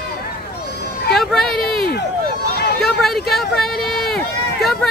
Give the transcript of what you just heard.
Go Brady! Go Brady, go Brady! Go Brady!